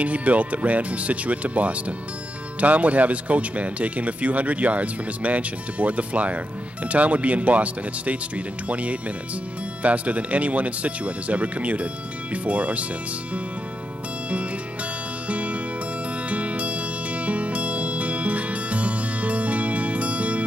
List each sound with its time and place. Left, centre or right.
0.0 s speech: right
15.2 s music: right